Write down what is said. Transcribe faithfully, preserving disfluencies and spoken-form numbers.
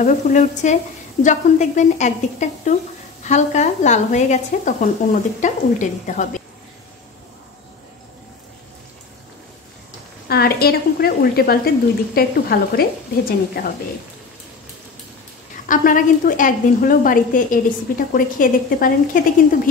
ফুলে উঠছে। যখন দেখবেন একদিকটা একটু হালকা লাল হয়ে গেছে তখন অন্য দিকটা উল্টে দিতে হবে। আর এরকম করে উল্টে পাল্টে দুই দিকটা একটু ভালো করে ভেজে নিতে হবে। আপনারা কিন্তু একদিন হলেও বাড়িতে এই রেসিপিটা করে খেয়ে দেখতে পারেন, খেতে কিন্তু।